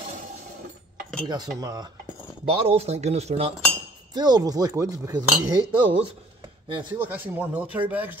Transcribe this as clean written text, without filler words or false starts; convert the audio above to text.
We got some bottles. Thank goodness they're not filled with liquids because we hate those. And see, look, I see more military bags.